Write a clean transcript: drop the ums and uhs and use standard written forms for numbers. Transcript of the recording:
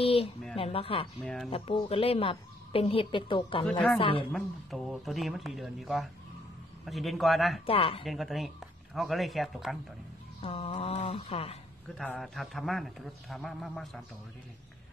แม่น แม่นบ่ค่ะ แม่น แต่ปู่ก็เลยมาเป็นเฮ็ดเป็นตัวกัน คือทาง ไว้ซะ เดินมันตัวนี้มันสิเดินดีกว่า มันสิเด่นกว่านะ จ้ะ เด่นกว่าตัวนี้ เฮาก็เลยแค่ตัวกันตัวนี้ อ๋อ ค่ะ คือถ้ามาน่ะ ถ้ามาสามตัวเลยเลย